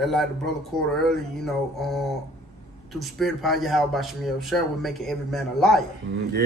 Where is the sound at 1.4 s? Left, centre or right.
Centre.